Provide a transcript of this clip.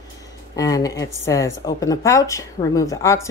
And it says, open the pouch, remove the oxygen.